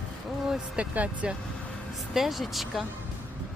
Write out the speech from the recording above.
Ось така ця стежечка.